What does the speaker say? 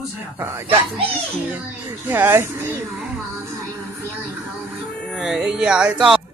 Yeah. Yeah, it's all.